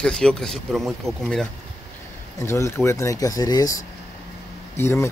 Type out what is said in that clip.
Creció, creció, pero muy poco, mira. Entonces lo que voy a tener que hacer es irme.